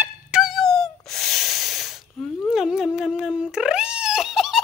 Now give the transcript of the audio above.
Tuyung. Ngam ngam ngam ngam kering.